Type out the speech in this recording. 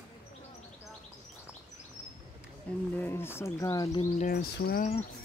And there is a garden there as well.